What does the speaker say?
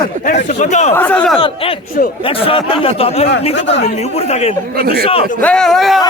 100 কত? 5000। 100। 100 দেন না তো, আপনি নিতে পারবেন নি, উপরে থাকেন। 200। লাগা লাগা।